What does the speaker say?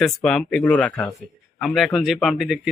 Pump এগুলো রাখা আছে। আমরা এখন যে পাম্পটি দেখতে।